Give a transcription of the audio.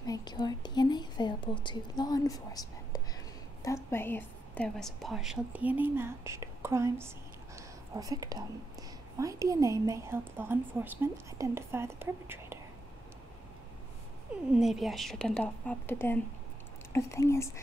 Make your DNA available to law enforcement. That way, if there was a partial DNA match to a crime scene or victim, my DNA may help law enforcement identify the perpetrator. Maybe I shouldn't have opted in. The thing is,